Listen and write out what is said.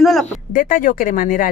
Detalló que de manera